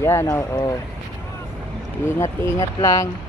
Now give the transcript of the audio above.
Yan, oo. Ingat-ingat lang.